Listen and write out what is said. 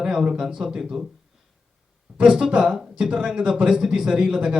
ಅವರು ಕನ್ಸೊತ್ತಿದ್ದು. ಪ್ರಸ್ತುತ ಚಿತ್ರರಂಗದ ಪರಿಸ್ಥಿತಿ ಸರಿ ಇಲ್ಲದ.